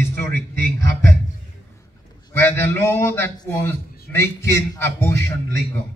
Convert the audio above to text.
Historic thing happened where the law that was making abortion legal.